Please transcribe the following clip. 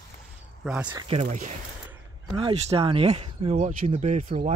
Right, get away. Right, just down here, we were watching the bird for a while.